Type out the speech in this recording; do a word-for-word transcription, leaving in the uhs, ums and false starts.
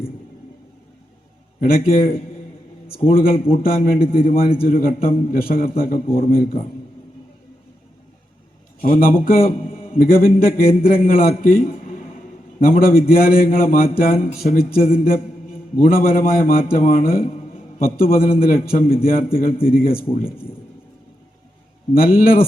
ഇടയ്ക്ക് സ്കൂളുകൾ പൂട്ടാൻ വേണ്ടി തീരുമാനിച്ചൊരു ഘട്ടം രക്ഷകർത്താക്കൾക്ക് ഓർമ്മയിൽ കാണും. അപ്പോൾ നമുക്ക് മികവിന്റെ കേന്ദ്രങ്ങളാക്കി നമ്മുടെ വിദ്യാലയങ്ങളെ മാറ്റാൻ ശ്രമിച്ചതിന്റെ ഗുണപരമായ മാറ്റമാണ് പത്ത് പതിനൊന്ന് ലക്ഷം വിദ്യാർത്ഥികൾ തിരികെ സ്കൂളിലെത്തിയത്. നല്ല.